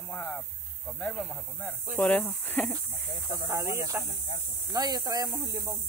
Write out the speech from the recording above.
Vamos a comer, vamos a comer. Por eso. No, y traemos un limón.